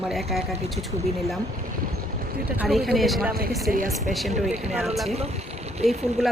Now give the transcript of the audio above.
আমার একা একা কিছু ছবি নিলাম। আর এখানে আমার থেকে সিরিয়াস পেশেন্টও এখানে আছে। এই ফুলগুলো।